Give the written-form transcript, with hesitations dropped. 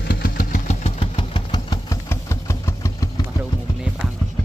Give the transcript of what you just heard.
Mara umumne pang.